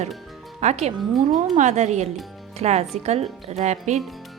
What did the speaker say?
ಆಕೆ ಮೂರೂ ಮಾದರಿಯಲ್ಲಿ ಕ್ಲಾಸಿಕಲ್, ರ್ಯಾಪಿಡ್.